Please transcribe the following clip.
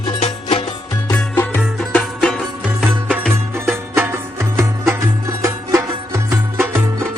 (no speech)